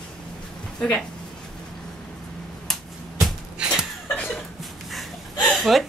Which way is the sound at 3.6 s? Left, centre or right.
Centre.